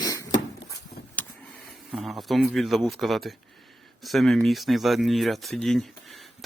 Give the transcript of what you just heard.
Ага, автомобіль, забув сказати, семимісний, задній ряд сидінь.